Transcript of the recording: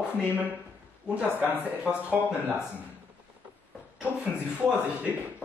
Aufnehmen und das Ganze etwas trocknen lassen. Tupfen Sie vorsichtig.